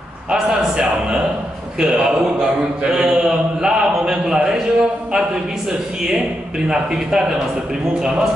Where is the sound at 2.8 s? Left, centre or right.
Centre.